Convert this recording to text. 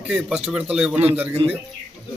First విడతలో ఇవ్వడం జరిగింది.